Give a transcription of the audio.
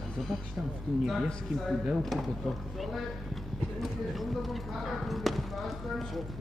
Zobacz tam w tym niebieskim pudełku, bo to.